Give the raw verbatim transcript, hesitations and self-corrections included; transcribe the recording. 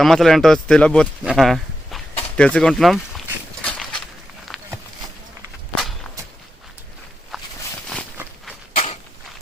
సమస్యలు ఏంటో తెలియబో తెలుసుకుంటున్నాం.